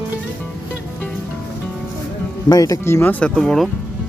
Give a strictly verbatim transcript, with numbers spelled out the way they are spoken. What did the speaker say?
ভাই এটা কি মাছ এত বড়?